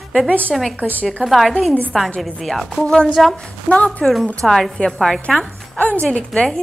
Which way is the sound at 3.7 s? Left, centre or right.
Left.